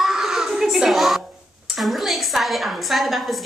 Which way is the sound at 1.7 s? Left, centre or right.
Centre.